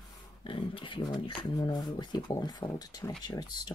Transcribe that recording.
And if you want, you can run over it with your bone folder to make sure it's stuck.